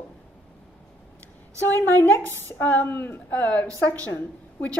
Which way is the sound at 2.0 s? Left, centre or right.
Left.